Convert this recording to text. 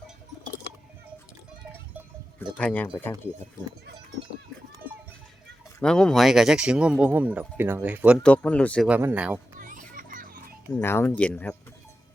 เดี๋ยวพาย่างไปทางที่ครับพี่น้อง มางมหอยก็จักสิงมบ่งมดอกพี่น้องเอ้ยฝนตกมันรู้สึกว่ามันหนาว มันหนาวมันเย็นครับ